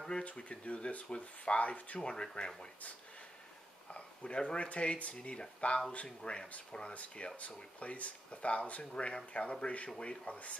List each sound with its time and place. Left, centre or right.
0.2 s speech: left
2.0 s speech: left
3.9 s speech: left
6.9 s speech: left